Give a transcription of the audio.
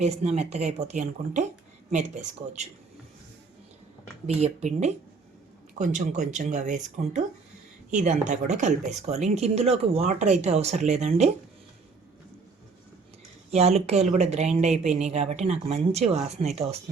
వేసినా మెత్తగా అయిపోతాయి అనుకుంటే మెదిపేసుకోవచ్చు. బియ్యం పిండి కొంచెం కొంచెంగా వేసుకుంటూ ఇదంతా కూడా కలిపేసుకోవాలి. ఇంక ఇందులోకి వాటర్ అయితే అవసరం లేదండి. యాలుక్కాయలు కూడా గ్రైండ్ అయిపోయినాయి కాబట్టి నాకు మంచి వాసన అయితే వస్తుంది.